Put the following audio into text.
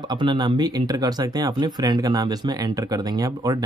अपना नाम भी इंटर कर सकते हैं, अपने फ्रेंड का नाम इसमें एंटर कर देंगे आप और।